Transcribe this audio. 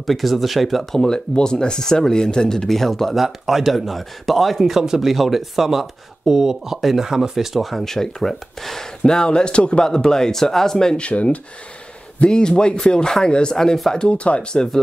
Because of the shape of that pommel, it wasn't necessarily intended to be held like that. I don't know. But I can comfortably hold it thumb up or in a hammerfist or handshake grip. Now let's talk about the blade. So as mentioned, these Wakefield hangers, and in fact all types of